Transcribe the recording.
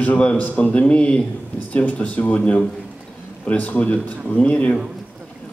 Переживаем с пандемией и с тем, что сегодня происходит в мире.